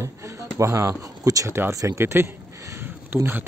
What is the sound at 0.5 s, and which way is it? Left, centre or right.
Speech, right.